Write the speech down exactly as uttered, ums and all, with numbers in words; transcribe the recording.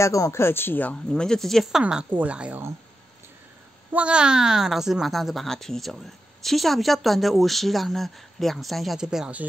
要跟我客气哦，你们就直接放马过来哦！哇啊！老师马上就把他踢走了。骑脚比较短的五十郎呢，两三下就被老师。